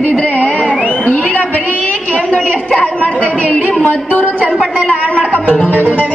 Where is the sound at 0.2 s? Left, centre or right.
Left.